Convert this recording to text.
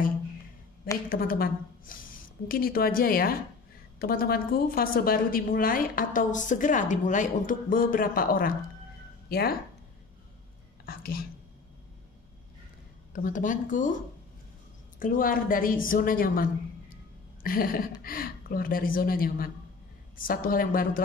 Baik teman-teman, mungkin itu aja ya. Teman-temanku, fase baru dimulai atau segera dimulai untuk beberapa orang. Ya. Oke. Teman-temanku, keluar dari zona nyaman. Keluar dari zona nyaman. Satu hal yang baru telah